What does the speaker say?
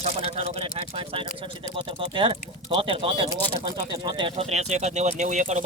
56, 58, 59, 60, 65, 68, 70, 72, 73, 73, 73, 74, 75, 76, 78, 80, 91, 90, 91.